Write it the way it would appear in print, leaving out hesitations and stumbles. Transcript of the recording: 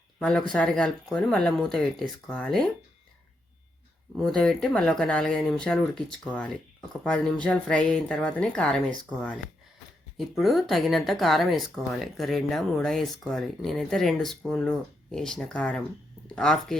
మళ్ళీ ఒకసారి కలుపుకొని మళ్ళీ మూత పెట్టేసుకోవాలి. మూత పెట్టి మళ్ళీ ఒక 4-5 నిమిషాలు ఉడికించుకోవాలి. ఒక 10 నిమిషాలు ఫ్రై అయిన తర్వాతనే కారం వేసుకోవాలి. ఇప్పుడు తగినంత కారం వేసుకోవాలి. ఒక 2-3 వేసుకోవాలి. నేనైతే 2 స్పూన్లు వేసిన కారం. Half KG.